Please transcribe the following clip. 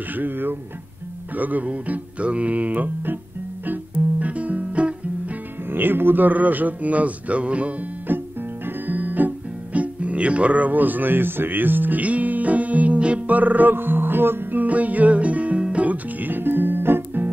Живем, как будто, но не будоражат нас давно ни паровозные свистки, ни пароходные гудки.